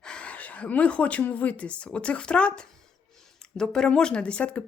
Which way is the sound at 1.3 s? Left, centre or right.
Left.